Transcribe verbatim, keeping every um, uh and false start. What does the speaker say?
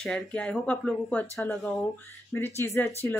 Share किया। I hope आप लोगों को अच्छा लगा हो, मेरी चीज़ें अच्छी लगी।